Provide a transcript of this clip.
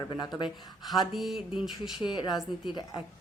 না। তবে হাদি দিন শেষে রাজনীতির এক